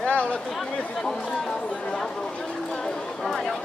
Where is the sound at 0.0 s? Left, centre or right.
Left.